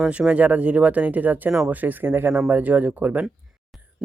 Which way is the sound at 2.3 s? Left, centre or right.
Right.